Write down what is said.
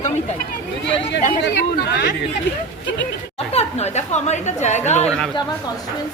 একদমই তাই। হঠাৎ নয়, দেখো আমার এটা জায়গা, এটা আমার কনস্টিটুয়েন্সি।